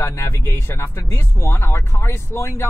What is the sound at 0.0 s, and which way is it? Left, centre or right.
Speech, left.